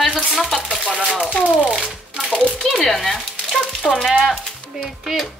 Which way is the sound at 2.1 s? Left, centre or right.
Centre.